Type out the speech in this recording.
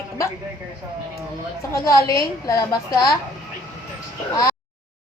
Ba? Saan ka galing? Lalabas ka?